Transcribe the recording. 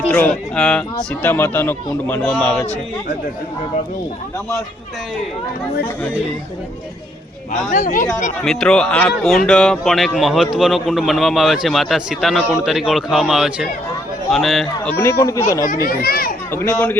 મિત્રો, આ સીતા માતાનો કુંડ માનવામાં આવે છે. મિત્રો, આ કુંડ પણ એક મહત્વનો કુંડ માનવામાં આવે છે. માતા સીતાના કુંડ તરીકે ઓળખાવામાં આવે છે. અને અગ્નિકુંડ કીધો ને, અગ્નિકુંડ, અગ્નિકુંડ.